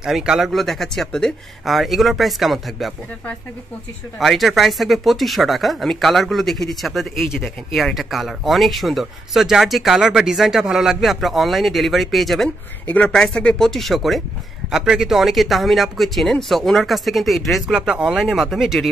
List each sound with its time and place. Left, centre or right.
0.0 s speech: centre
4.2 s speech: centre
12.8 s speech: centre
13.1 s speech: centre
17.7 s speech: centre